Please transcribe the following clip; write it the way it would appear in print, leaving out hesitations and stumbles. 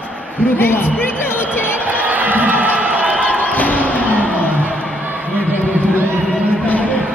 Let's bring the.